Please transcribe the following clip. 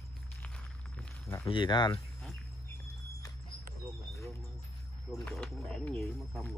Làm cái gì đó anh? Gom lại, gom chỗ cũng để nó nhiều mất công.